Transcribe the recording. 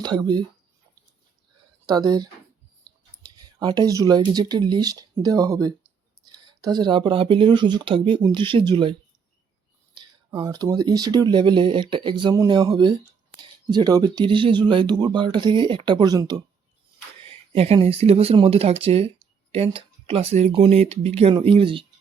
থাকবে, তাদের 28 July rejected list দেওয়া হবে। তাছাড়া আবার আপিলেরও সুযোগ থাকবে 29শে জুলাই। আর তোমাদের ইনস্টিটিউট লেভেলে একটা এক্সামও নেওয়া হবে, যেটা হবে 30শে জুলাই দুপুর 12টা থেকে 1টা পর্যন্ত। এখানে সিলেবাসের মধ্যে থাকছে 10th ক্লাসের গণিত, বিজ্ঞান ও ইংরেজি।